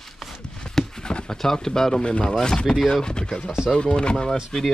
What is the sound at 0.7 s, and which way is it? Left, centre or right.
Horse, left.